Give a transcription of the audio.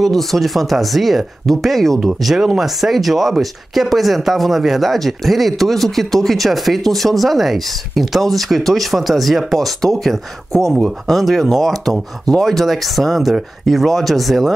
Produção de fantasia do período, gerando uma série de obras que apresentavam, na verdade, releituras do que Tolkien tinha feito no Senhor dos Anéis. Então, os escritores de fantasia pós-Tolkien, como Andrew Norton, Lloyd Alexander e Roger Zelazny,